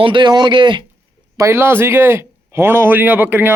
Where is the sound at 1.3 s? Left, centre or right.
Right.